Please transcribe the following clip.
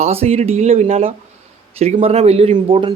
Barca ഈ ഒരു ഡീലിന് പിന്നാലെ ശരിക്കും പറഞ്ഞാൽ വലിയൊരു ഇമ്പോർട്ടൻറ്റ്.